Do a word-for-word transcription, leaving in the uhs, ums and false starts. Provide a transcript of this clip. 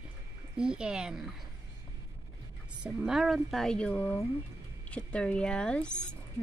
E M. So, meron tayong tutorials.